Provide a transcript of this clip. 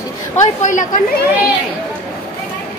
ओइ, पहिला कने।